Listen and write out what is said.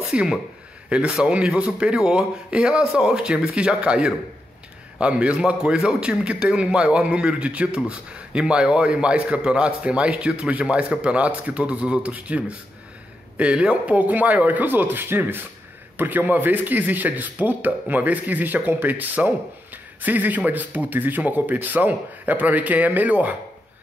Acima. Eles são um nível superior em relação aos times que já caíram. A mesma coisa é o time que tem um maior número de títulos e maior e mais campeonatos, tem mais títulos de mais campeonatos que todos os outros times. Ele é um pouco maior que os outros times. Porque uma vez que existe a disputa, uma vez que existe a competição, se existe uma disputa, existe uma competição, é para ver quem é melhor.